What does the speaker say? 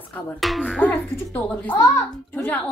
Kabarık. Biraz küçük de olabilirsin. Çocuğa.